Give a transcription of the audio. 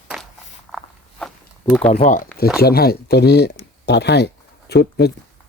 ดูก่อนพ่อจะเขียนให้ ตัวนี้ตัดให้ชุดไม่